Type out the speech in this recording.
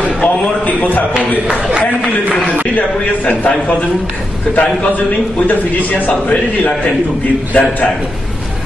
অমরকে কথা কবে। Thank you, ladies and Very laborious and time consuming, with the physicians are very reluctant to give that time.